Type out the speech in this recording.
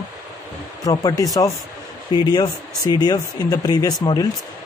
Properties of PDF, CDF in the previous modules.